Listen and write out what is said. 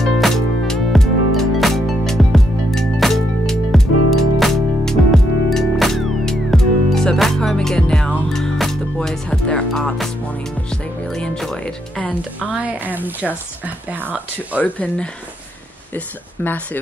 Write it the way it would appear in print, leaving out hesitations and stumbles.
So back home again now. The boys had their art this morning, which they really enjoyed. And I am just about to open this massive